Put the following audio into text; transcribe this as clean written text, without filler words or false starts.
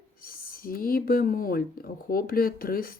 Сі бемоль охоплює три.